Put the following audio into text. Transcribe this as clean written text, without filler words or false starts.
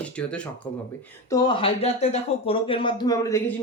সৃষ্টি হতে সক্ষম হবে। তো হাইড্রাতে দেখো কোরকের মাধ্যমে আমরা দেখেছি।